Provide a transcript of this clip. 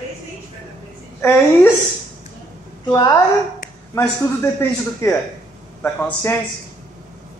Presente, vai estar presente. É isso! Claro! Mas tudo depende do quê? Da consciência.